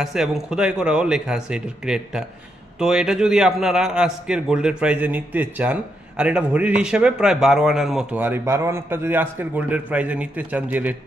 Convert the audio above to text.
আছে এবং খোদাই করাও লেখা আছে এটার ক্রেটটা। তো এটা যদি আপনারা আজকের গোল্ডের প্রাইজে নিতে চান, আর এটা ভরির হিসাবে প্রায় 12 আনার মতো, আর এই 12 আনারটা যদি আজকের গোল্ডের প্রাইজে নিতে চান যে রেট।